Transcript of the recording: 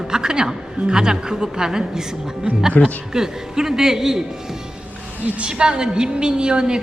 박헌영, 가장 크고파는 이승만. 그렇지. 그런데 이 지방은 인민위원회.